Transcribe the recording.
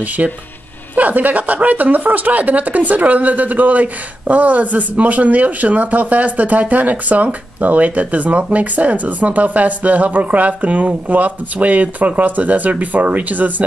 The ship. Yeah, I think I got that right on the first try. I didn't have to consider it to go like, oh, it's this motion in the ocean, not how fast the Titanic sunk. No, wait, that does not make sense. It's not how fast the hovercraft can waft its way across the desert before it reaches its